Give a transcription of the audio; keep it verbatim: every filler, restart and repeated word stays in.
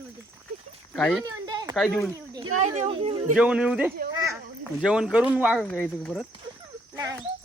काय काय देऊन जेवण येऊ दे, जेवण करून वाघ यायचं का परत? नाही.